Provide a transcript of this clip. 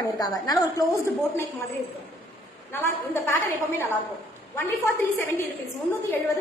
பண்ணிருக்காங்க. நல்ல ஒரு closed boat neck மாதிரி இருக்கும். நல்லா இருக்கும். இந்த பேட்டர்ன் எப்பவுமே நல்லா இருக்கும். Only for 370 rupees, 370.